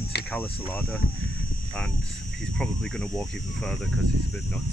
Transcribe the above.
To Cala Salada, and he's probably going to walk even further because he's a bit nuts.